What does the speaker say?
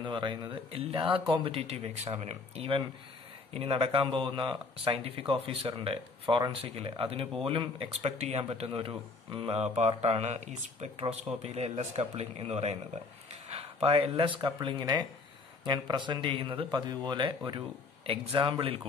എന്ന് പറയുന്നത് എല്ലാ കോമ്പറ്റേറ്റീവ് എക്സാമിനും, ഈവൻ ഇനി നടക്കാൻ പോകുന്ന സയൻറ്റിഫിക് ഓഫീസറിന്റെ ഫോറൻസിക്കിൽ അതിന് പോലും എക്സ്പെക്ട് ചെയ്യാൻ പറ്റുന്ന ഒരു പാർട്ടാണ് ഈ സ്പെക്ട്രോസ്കോപ്പിയിലെ LS coupling എന്ന് പറയുന്നത്. അപ്പോൾ ആ LS കപ്ലിങ്ങിനെ ഞാൻ പ്രസൻറ്റ് ചെയ്യുന്നത് പതിവ് പോലെ ഒരു എക്സാമ്പിളിൽ.